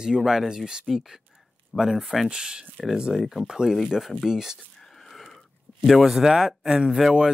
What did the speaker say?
You write as you speak, but in French, it is a completely different beast. There was that, and there was